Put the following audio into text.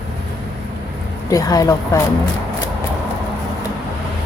The Hierophant.